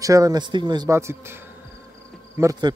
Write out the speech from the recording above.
Pčele ne stignu izbaciti mrtve.